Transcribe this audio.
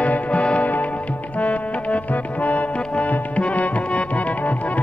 (no speech)